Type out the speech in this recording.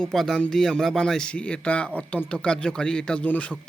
উপাদান দিয়ে আমরা বানাইছি। এটা অত্যন্ত কার্যকারী, এটা যৌনশক্তি।